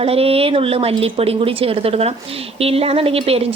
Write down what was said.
വളരെ നുള്ളു മല്ലിപ്പൊടിയും കൂടി ചേർത്ത് കൊടുക്കണം. ഇല്ലാന്നുണ്ടെങ്കിൽ.